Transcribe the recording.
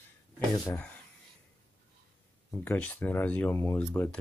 Это некачественный разъем USB.